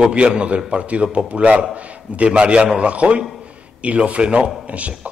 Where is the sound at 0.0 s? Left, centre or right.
Right.